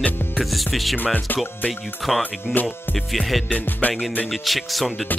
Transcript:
Cause this fisherman's got bait you can't ignore. If your head ain't banging, then your chick's on the